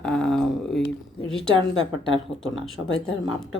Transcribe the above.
ওই রিটার্ন ব্যাপারটা আর হতো না, সবাই তার মাপটা।